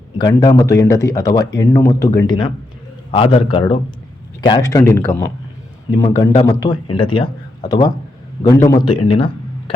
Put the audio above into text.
ಗಂಡ ಮತ್ತು ಹೆಂಡತಿ ಅಥವಾ ಹೆಣ್ಣು ಮತ್ತು ಗಂಡಿನ Aadhaar card, caste and income, ನಿಮ್ಮ ಗಂಡ ಮತ್ತು ಹೆಂಡತಿಯ ಅಥವಾ ಗಂಡು ಮತ್ತು ಹೆಣ್ಣಿನ.